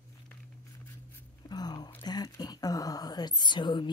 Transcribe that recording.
Oh, that's so